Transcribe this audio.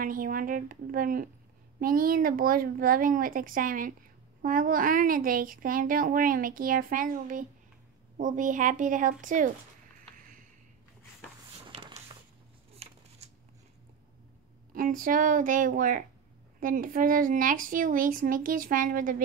He wondered, but Minnie and the boys were blubbing with excitement. "Why, we'll earn it," they exclaimed. "Don't worry, Mickey. Our friends will be happy to help too." And so they were. Then for those next few weeks, Mickey's friends were the